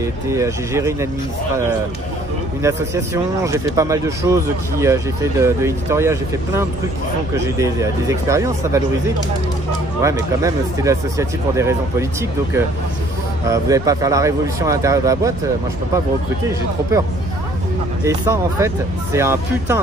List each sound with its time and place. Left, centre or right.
0.0 s speech: centre
2.6 s speech: centre
10.0 s speech: centre
18.0 s speech: centre